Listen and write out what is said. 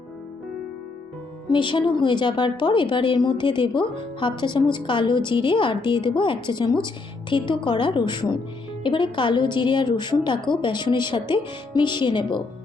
মেশানো হয়ে যাবার পর এবার এর মধ্যে দেব হাফ চা চামচ কালো জিরে আর দিয়ে দেবো 1 চা চামচ থেতো করা রসুন। এবারে কালো জিরে আর রসুনটাকেও বেসনের সাথে মিশিয়ে নেব।